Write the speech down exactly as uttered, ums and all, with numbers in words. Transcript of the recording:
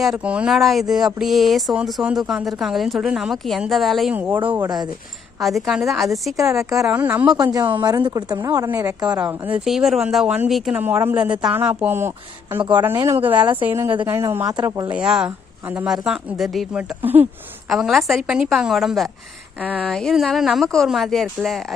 இருக்கும். என்னடா இது அப்படியே சோர்ந்து சோர்ந்து உட்காந்துருக்காங்களேன்னு சொல்லிட்டு நமக்கு எந்த வேலையும் ஓட ஓடாது. அதுக்காண்டி தான் அது சீக்கிரம் ரெக்கவர் ஆகணும். நம்ம கொஞ்சம் மருந்து கொடுத்தோம்னா உடனே ரெக்கவர் ஆகும். அந்த ஃபீவர் வந்தால் ஒன் வீக் நம்ம உடம்புல இருந்து தானாக போவோம். நமக்கு உடனே நமக்கு வேலை செய்யணுங்கிறதுக்காண்டி நம்ம மாத்திரை போடலையா, அந்த மாதிரி தான் இந்த ட்ரீட்மெண்ட்டும். அவங்களா சரி பண்ணிப்பாங்க உடம்ப. இருந்தாலும் நமக்கு ஒரு மாதிரியாக இருக்குல்ல.